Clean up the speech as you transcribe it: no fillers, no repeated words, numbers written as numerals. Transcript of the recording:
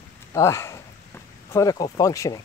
Clinical functioning.